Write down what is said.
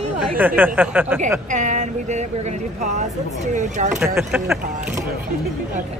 Okay, and we did it. We were going to do paws. Let's do dark, dark blue paws. Okay.